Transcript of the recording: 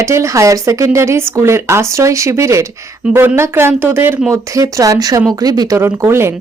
Patel higher secondary স্কুলের আশ্রয় শিবিরের বন্যাক্রান্তদের মধ্যে ত্রাণ সামগ্রী বিতরণ করলেন।